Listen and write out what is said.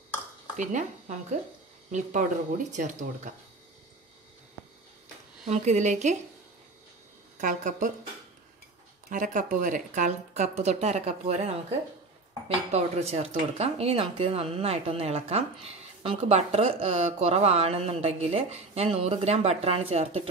പിന്നെ നമുക്ക് milk powder കൂടി ചേർത്ത് കൊടുക്കാം. നമുക്കിതിലേക്ക് കാൽ കപ്പ് അര കപ്പ് വരെ, കാൽ കപ്പ് തൊട്ട് അര കപ്പ് വരെ നമുക്ക് മിൽക്ക് പൗഡർ ചേർത്ത് കൊടുക്കാം. ഇനി നമുക്കിത് നന്നായിട്ടൊന്ന് ഇളക്കാം. നമുക്ക് ബട്ടർ കുറവാണെന്നുണ്ടെങ്കിൽ ഞാൻ 100 ഗ്രാം ബട്ടറാണ് ചേർത്തിട്ടുള്ളത്.